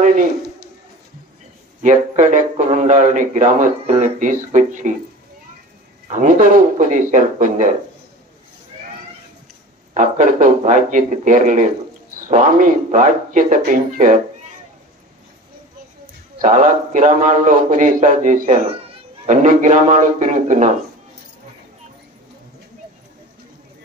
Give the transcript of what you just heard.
ఎక్కడెక్కడుండాలని గ్రామస్తుల్ని తీసుకొచ్చి అందరూ ఉపదేశాలు పొందారు. అక్కడితో బాధ్యత తీరలేదు. స్వామి బాధ్యత పెంచారు. చాలా గ్రామాల్లో ఉపదేశాలు చేశాను, అన్ని గ్రామాలు తిరుగుతున్నాను.